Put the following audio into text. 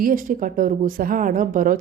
GST ಕಟ್ಟೋರ್ಗೂ ಸಹ ಹಣ ಬರೋ.